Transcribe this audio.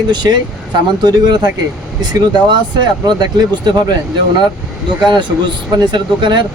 কিন্তু সেই সামান তৈরি করে থাকে। স্ক্রিনও দেওয়া আছে, আপনারা দেখলেই বুঝতে পারবেন যে ওনার দোকানে, সবুজ ফার্নিচার দোকানের।